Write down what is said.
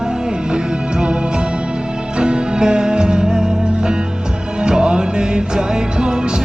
อยู่ตรง นั้น ก็ในใจของฉัน